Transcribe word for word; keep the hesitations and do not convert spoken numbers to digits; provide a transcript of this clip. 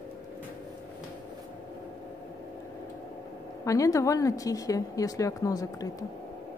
Они довольно тихие, если окно закрыто.